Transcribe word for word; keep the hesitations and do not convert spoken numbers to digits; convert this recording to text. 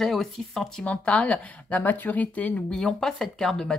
Aussi sentimental, la maturité, n'oublions pas cette carte de maturité.